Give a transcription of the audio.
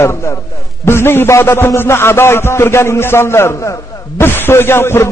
Bizni ibodatimizni ado etib turgan insonlar, biz so'ygan.